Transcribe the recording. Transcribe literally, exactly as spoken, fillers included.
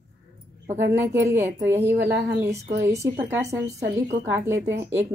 पकड़ने के लिए, तो यही वाला हम इसको इसी प्रकार से हम सभी को काट लेते हैं। एक।